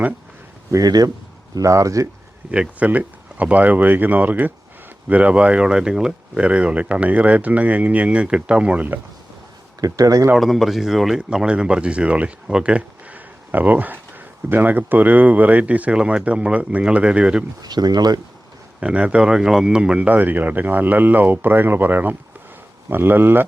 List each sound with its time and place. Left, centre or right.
0.7 s speech: right
1.5 s speech: right
2.5 s speech: right
9.8 s speech: right
10.3 s speech: centre
11.3 s speech: centre
17.6 s speech: right
18.8 s speech: centre
20.1 s speech: right